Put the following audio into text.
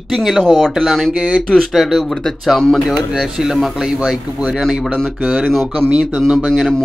ഈറ്റിങ്ങിലെ ഹോട്ടലാണ് എനിക്ക് ഏറ്റവും ഇഷ്ടമായിട്ട് ഇവിടുത്തെ ചമ്മന്തി. ഒരു രക്ഷയില്ല മക്കളെ. ഈ ബൈക്ക് പോരുകയാണെങ്കിൽ ഇവിടെ നിന്ന് കയറി നോക്കാം. മീൻ തിന്നുമ്പോൾ ഇങ്ങനെ.